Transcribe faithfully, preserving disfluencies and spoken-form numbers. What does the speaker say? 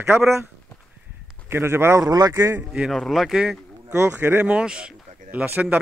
Cabra, que nos llevará a Orrulaque, y en Orrulaque cogeremos la senda.